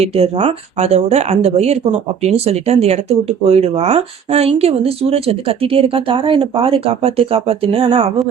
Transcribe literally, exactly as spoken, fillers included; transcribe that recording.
கேட்டுடுறான். அதோட அந்த பயம் இருக்கணும் அப்படின்னு சொல்லிட்டு அந்த இடத்த விட்டு போயிடுவா. இங்க வந்து சூரஜ் வந்து கத்திட்டே இருக்கா, தாரா என்ன பாரு, காப்பாத்து காப்பாத்துன்னு. ஆனா அவ.